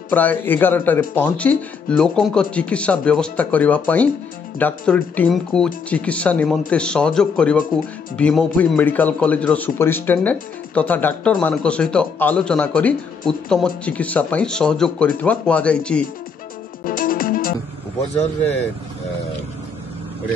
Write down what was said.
ପ୍ରାୟ 11ଟାରେ ପହଞ୍ଚି ଲୋକଙ୍କ ଚିକିତ୍ସା ବ୍ୟବସ୍ଥା କରିବା ପାଇଁ ଡାକ୍ତରୀ ଟିମ୍କୁ ଚିକିତ୍ସା ନିମନ୍ତେ ସହଯୋଗ କରିବାକୁ ଭୀମଭୋଇ ମେଡ଼ିକାଲ କଲେଜର ସୁପରିଟେଣ୍ଡେଣ୍ଟ ତଥା ଡାକ୍ତରମାନଙ୍କ ସହିତ ଆଲୋଚନା କରି ଉତ୍ତମ ଚିକିତ୍ସା ପାଇଁ ସହଯୋଗ କରିଥିବା କୁହାଯାଇଛି। ଉପଜରରେ ଗୋଟେ।